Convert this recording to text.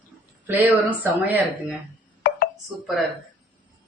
ஃப்ளேவரும் செமையாக இருக்குங்க, சூப்பராக இருக்குது.